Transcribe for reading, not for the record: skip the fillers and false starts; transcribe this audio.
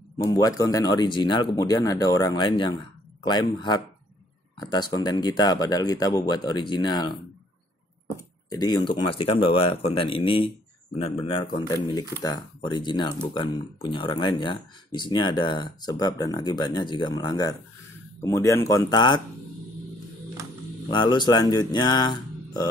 Membuat konten original kemudian ada orang lain yang klaim hak atas konten kita padahal kita membuat original. Jadi untuk memastikan bahwa konten ini benar-benar konten milik kita, original, bukan punya orang lain ya. Di sini ada sebab dan akibatnya jika melanggar. Kemudian kontak. Lalu selanjutnya.